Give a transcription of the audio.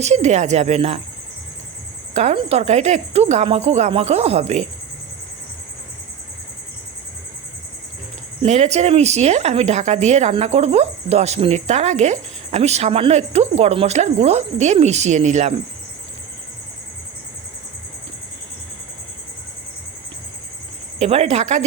বেশি দেয়া যাবে না, কারণ তরকারিটা একটু গামাখো গামাখো হবে। নেড়ে চেড়ে মিশিয়ে আমি ঢাকা দিয়ে রান্না করব 10 মিনিট। তার আগে আমি সামান্য একটু গরম মশলার গুঁড়ো দিয়ে মিশিয়ে নিলাম। এবারে ঢাকা।